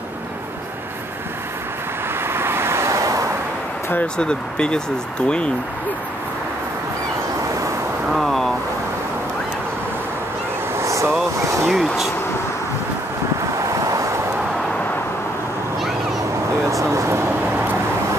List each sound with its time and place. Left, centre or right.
2.2 s vehicle: right
4.2 s speech: centre
8.1 s speech: centre
10.8 s a sound: right
11.6 s speech: centre
13.6 s vehicle: right
16.6 s a sound: right